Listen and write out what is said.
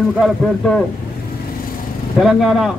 నియామకాల పేరుతో తెలంగాణ.